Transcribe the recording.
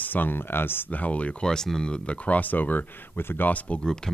Sung as the Hallelujah Chorus, and then the crossover with the gospel group.